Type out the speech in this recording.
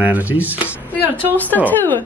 Amenities. We got a toaster too.